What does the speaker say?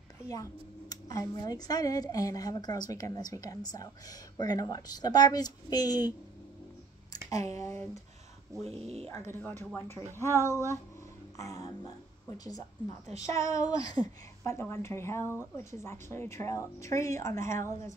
But yeah, I'm really excited, and I have a girls' weekend this weekend, so we're gonna watch the Barbies movie, and we are gonna go to One Tree Hill, which is not the show, but the One Tree Hill, which is actually a tree on the hill. There's